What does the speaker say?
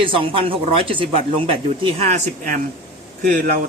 2,670 วัตต์ลงแบตอยู่ที่ 50 แอมป์คือเรา